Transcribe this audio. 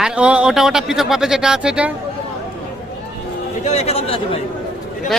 আর ওটা পৃথকভাবে যেটা আছে এটা? এটাও একই দাম আছে ভাই। এটা।